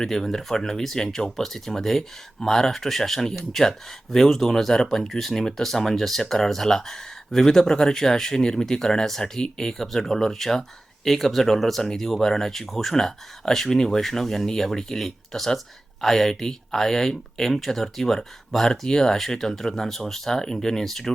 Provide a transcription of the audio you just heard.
देवेंद्र फडणवीस यांच्या उपस्थितीमध्ये महाराष्ट्र शासन यांच्यात वेव्ज 2025 निमित्त सामंजस्य करार झाला. विविध प्रकारची आशय निर्मिती करण्यासाठी 1 अब्ज डॉलरचा निधी उभारण्याची घोषणा अश्विनी वैष्णव यांनी यावेळी केली. तसंच आयआयटी, आयआयएमच्या धर्तीवर भारतीय आशय तंत्रज्ञान संस्था, इंडियन इन्स्टिट्यूट.